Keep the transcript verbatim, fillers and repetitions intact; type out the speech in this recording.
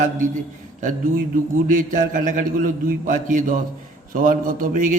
দিতে। তা দুই দুগুণে চার কাটাকাটি করলে দুই পাঁচিয়ে দশ সমান কত পেয়ে গেছি?